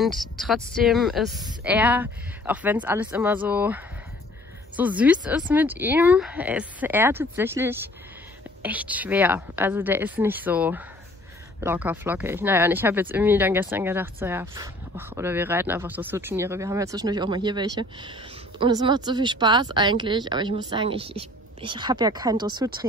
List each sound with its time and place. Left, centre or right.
0.0 s a woman's voice: centre